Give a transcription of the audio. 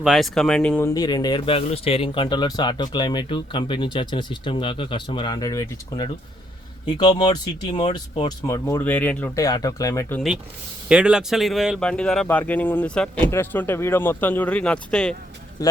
Voice commanding ఉంది, రెండు air బ్యాగులు, steering controllers, auto climate, company నుంచి వచ్చిన సిస్టమ్ కాక customer Android పెట్టించుకున్నాడు. Eco mode, city mode, sports mode, మూడు వేరియంట్లు ఉంటాయి. ఆటో క్లైమేట్ ఉంది. 7,20,000 బండి ధర, బార్గెనింగ్ ఉంది సార్. ఇంట్రెస్ట్ ఉంటే వీడియో మొత్తం చూడరి, నచ్చితే.